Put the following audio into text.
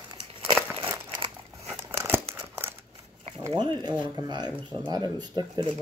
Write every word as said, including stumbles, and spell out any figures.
I wanted it to want to come out. It was a lot of it stuck to the